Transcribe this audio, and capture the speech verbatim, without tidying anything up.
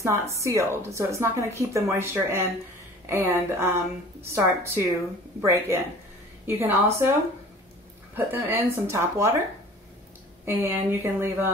Not sealed, so it's not gonna keep the moisture in and um, start to break in. You can also put them in some tap water, and you can leave them.